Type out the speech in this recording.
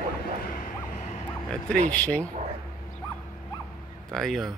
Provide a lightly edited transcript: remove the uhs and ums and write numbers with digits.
É triste, hein? Tá aí, ó.